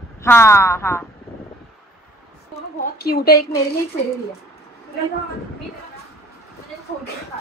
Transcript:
हाँ, दोनों बहुत क्यूट है, एक मेरे लिए, एक तेरे लिए.